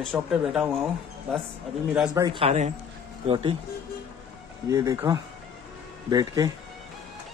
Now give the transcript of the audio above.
Shop पे बैठा हुआ हूँ बस। अभी मिराज भाई खा रहे हैं रोटी, ये देखो बैठ के।